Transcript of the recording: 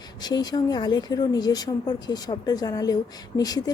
সেই সঙ্গে আলেখেরও নিজের সম্পর্কে সবটা জানালেও নিশীথের।